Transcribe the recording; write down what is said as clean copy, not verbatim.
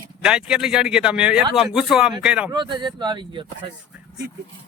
દાંત કેટલી ચડી ગઈ તમે એટલું આમ ગુસ્સો આમ કર્યા? ક્રોધ જ એટલો આવી ગયો હતો.